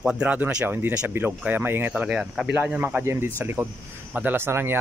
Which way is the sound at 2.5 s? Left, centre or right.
Right.